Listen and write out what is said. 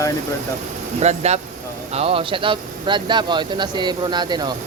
Ni Brad Dap. Brad Dap. Oo, shout out Brad Dap. Oh, ito na si bro natin, oh.